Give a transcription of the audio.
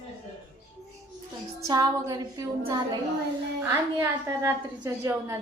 तर चहा वगैरे पिऊन झालंय आणि आता रात्रीच्या जेवणात.